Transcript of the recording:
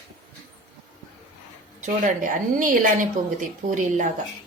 చూడండి, అన్నీ ఇలానే పొంగుతాయి పూరీల్లాగా.